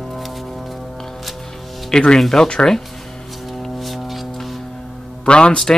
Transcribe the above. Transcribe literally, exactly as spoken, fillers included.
Adrian Beltre. Bronze.